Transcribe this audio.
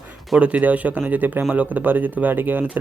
ಓಡುತ್ತಿದೆ. ಅಶೋಕನ ಜೊತೆ ಪ್ರೇಮಲೋಕದ ಪಾರಿಜಾತ ಹಾಡಿಗೆ.